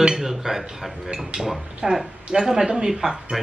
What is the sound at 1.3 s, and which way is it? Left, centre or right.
Speech, right.